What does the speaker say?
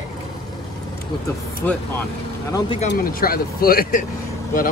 With the foot on it. I don't think I'm gonna try the foot, but